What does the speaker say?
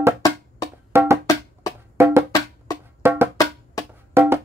(no speech)